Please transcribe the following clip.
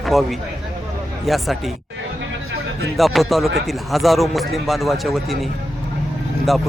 व्हावी यासाठी इंदापूर तालुक्यातील हजारो मुस्लिम बांधवाच्या वतीने इंदापूर.